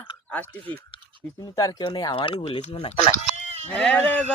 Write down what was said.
আসতেছি। পিছনে তো আর কেউ নেই, আমারই বলিস মনে হয়। হ্যাঁ রে।